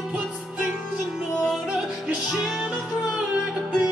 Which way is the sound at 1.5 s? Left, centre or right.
Centre.